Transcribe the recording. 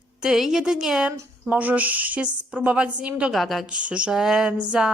Ty jedynie możesz się spróbować z nim dogadać, że za